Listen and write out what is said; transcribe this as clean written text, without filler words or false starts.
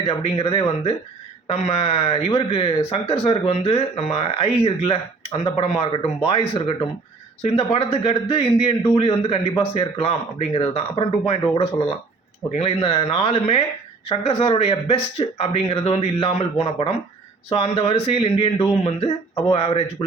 அப்படிங்கிறதே வந்து நம்ம இவருக்கு சங்கர் சாருக்கு வந்து நம்ம ஐ இருக்குல்ல, அந்த படமாக இருக்கட்டும், பாய்ஸ் இருக்கட்டும். ஸோ இந்த படத்துக்கு அடுத்து இந்தியன் 2 வந்து கண்டிப்பாக சேர்க்கலாம் அப்படிங்கிறது தான். அப்புறம் 2.0 கூட சொல்லலாம். ஓகேங்களா? இந்த நாலுமே சங்கர் சாருடைய பெஸ்ட் அப்படிங்கிறது வந்து இல்லாமல் போன படம். ஸோ அந்த வரிசையில் இந்தியன் 2வும் வந்து அபோவ் ஆவரேஜுக்குள்ளே.